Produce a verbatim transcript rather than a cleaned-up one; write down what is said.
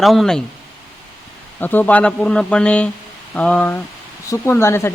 राहू नये. तो पाला पूर्णपणे सुकून जाण्यासाठी.